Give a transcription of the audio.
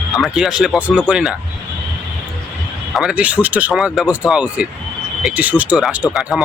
আমরা কি আসলে পছন্দ করি না? আমাদের একটি সুষ্ঠু সমাজ ব্যবস্থা হওয়া উচিত, একটি সুষ্ঠু রাষ্ট্র কাঠামো।